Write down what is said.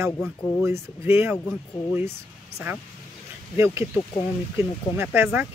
Alguma coisa, ver alguma coisa, sabe? Ver o que tu come, o que não come. Apesar que